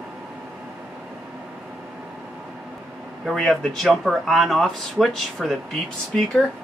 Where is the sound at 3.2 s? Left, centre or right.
Centre.